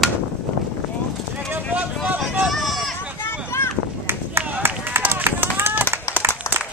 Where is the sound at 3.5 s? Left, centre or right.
Left.